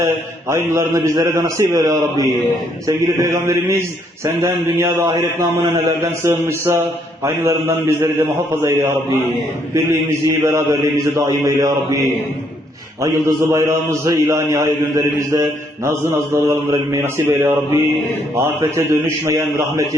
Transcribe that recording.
Aynılarını bizlere de nasip eyle ya Rabbi. Sevgili Peygamberimiz senden dünya ve ahiret namına nelerden sığınmışsa aynılarından bizleri de muhafaza eyle ya Rabbi. Birliğimizi, beraberliğimizi daim eyle ya Rabbi. Ay yıldızlı bayrağımızı ila nihaya gönderimizde nazlı nazlı dalgalandırabilmeyi nasip eyle ya Rabbi. Afete dönüşmeyen rahmeti.